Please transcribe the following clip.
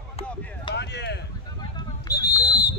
Panie!